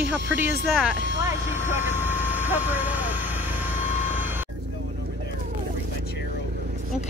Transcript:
How pretty is that? Cover it up. Going over there. I'm gonna bring my chair over. Okay.